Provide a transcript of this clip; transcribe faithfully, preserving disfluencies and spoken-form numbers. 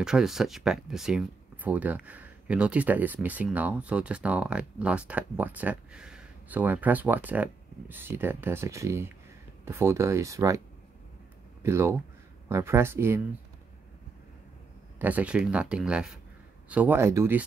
You try to search back the same folder. You notice that it's missing now. So just now I last typed WhatsApp. So when I press WhatsApp, you see that there's actually the folder is right below. When I press in, there's actually nothing left. So what I do this